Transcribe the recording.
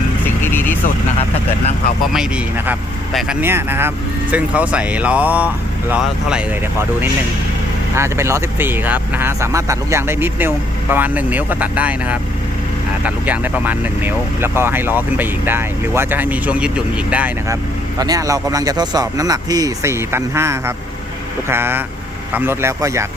สิ่งที่ดีที่สุดนะครับ ถ้าเกิดนั่งเพลาก็ไม่ดีนะครับ แต่คันนี้นะครับ ซึ่งเขาใส่ล้อเท่าไหร่เอ่ยเดี๋ยวขอดูนิดนึง จะเป็นล้อ 14 ครับนะฮะสามารถตัดลูกยางได้นิดนึงประมาณ 1 นิ้วก็ตัดได้นะครับ ตัดลูกยางได้ประมาณ 1 นิ้ว แล้วก็ให้ล้อขึ้นไปอีกได้ หรือว่าจะให้มีช่วงยืดหยุ่นอีกได้นะครับ ตอนนี้เรากำลังจะทดสอบน้ำหนักที่ 4 ตัน 5 ครับ ลูกค้าทำรถแล้วก็อยาก